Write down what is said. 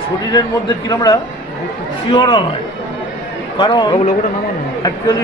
শরীরের মধ্যে কিরম শিহরণ হয়, কারণ অ্যাকচুয়ালি।